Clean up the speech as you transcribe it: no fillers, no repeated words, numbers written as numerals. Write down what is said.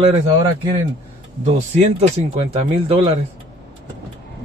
Ahora quieren 250,000 dólares.